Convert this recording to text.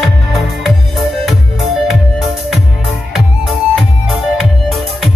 (no speech)